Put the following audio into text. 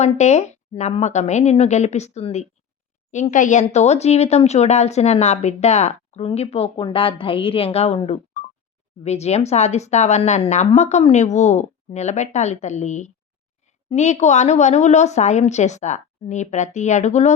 అంటే నమ్మకమే నిన్ను గెలిపిస్తుంది. ఇంకా ఎంతో జీవితం చూడాల్సిన నా బిడ్డ కృంగిపోకుండా ధైర్యంగా ఉండు. విజయం సాధిస్తావన్న నమ్మకం నువ్వు నిలబెట్టాలి తల్లి. నీకు అణువణువులో సాయం చేస్తా. నీ ప్రతి అడుగులో.